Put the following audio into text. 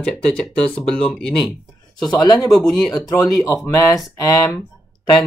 Chapter-chapter sebelum ini. So soalannya berbunyi, a trolley of mass M 10.